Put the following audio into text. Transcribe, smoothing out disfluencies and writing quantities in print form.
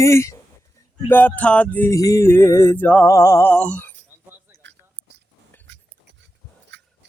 ব্যথা দিয়ে যাও।